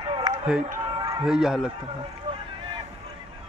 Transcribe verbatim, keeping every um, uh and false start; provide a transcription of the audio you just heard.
है है यह लगता है।